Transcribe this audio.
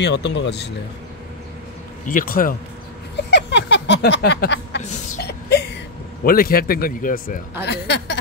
어떤 거 가지실래요? 이게 커요. 원래 계약된 건 이거였어요. 아, 네.